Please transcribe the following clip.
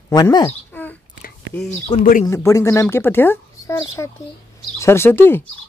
वानमा? ए, कुन बोर्डिङको नाम के पो थियो? सरस्वती। सरस्वती?